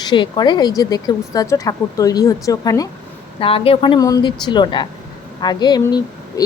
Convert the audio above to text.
সে করে। এই যে দেখে বুঝতে পারছো ঠাকুর তৈরি হচ্ছে ওখানে। আগে ওখানে মন্দির ছিল না, আগে এমনি।